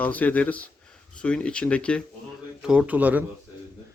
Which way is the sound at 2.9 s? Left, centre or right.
Centre.